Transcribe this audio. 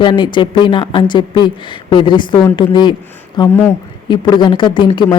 చెప్పినా అని చెప్పి బెదిరిస్తూ ఉంటుంది. అమ్మో, ఇప్పుడు గనక దీనికి.